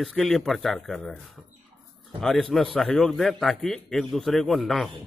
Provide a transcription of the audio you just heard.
इसके लिए प्रचार कर रहे हैं और इसमें सहयोग दें ताकि एक दूसरे को ना हो।